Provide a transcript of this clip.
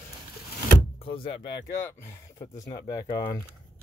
Close that back up, put this nut back on.